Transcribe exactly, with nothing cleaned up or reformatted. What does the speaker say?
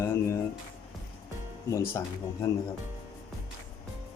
เนื้อ มวลสารของท่านนะครับ